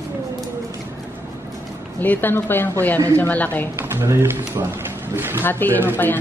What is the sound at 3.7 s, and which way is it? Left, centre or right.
A man's voice, right.